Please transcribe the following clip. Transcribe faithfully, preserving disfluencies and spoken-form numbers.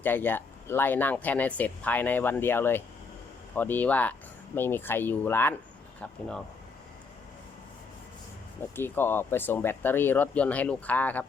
ใจจะไล่นั่งแท่นให้เสร็จภายในวันเดียวเลย พอดีว่าไม่มีใครอยู่ร้านครับพี่น้อง เมื่อกี้ก็ออกไปส่งแบตเตอรี่รถยนต์ให้ลูกค้าครับ